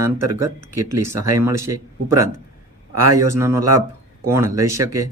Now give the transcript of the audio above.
અંતર્ગત કેટલી સહાય મળશે, ઉપરાંત આ યોજનાનો લાભ કોણ લઈ શકે?